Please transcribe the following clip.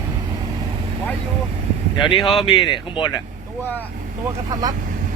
ไว้อยู่ เดี๋ยวนี้เขาก็มีเนี่ยข้างบนอ่ะ ตัวกระทัดรัด